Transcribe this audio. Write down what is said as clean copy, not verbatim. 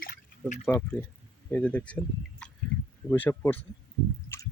বাপরে, এই যে দেখছেন গুইসাপ পড়ছে।